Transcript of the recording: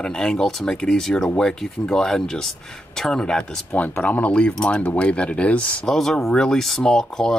At an angle to make it easier to wick. You can go ahead and just turn it at this point, but I'm going to leave mine the way that it is. Those are really small coils.